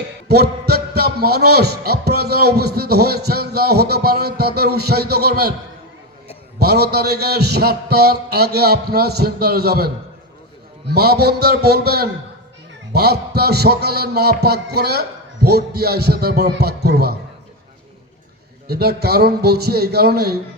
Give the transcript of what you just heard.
প্রত্যেকটা মানুষ আপনারা যারা উপস্থিত হয়েছেন, যা হতে পারেন তাদের উৎসাহিত করবেন। 12 তারিখে 7টার আগে আপনার সেন্টারে যাবেন। মা বোনদের বলবেন ভাতটা সকালে না পাক করে ভোট দিয়ে এসে তারপর পাক করবা। এটার কারণ বলছি এই কারণেই।